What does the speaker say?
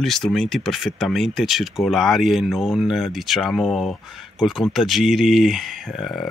Gli strumenti perfettamente circolari e non, diciamo, col contagiri.